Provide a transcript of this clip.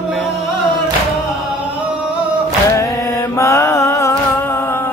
है माँ।